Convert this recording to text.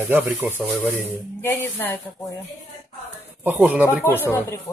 Да, абрикосовое варенье? Я не знаю, какое. Похоже на абрикосовое.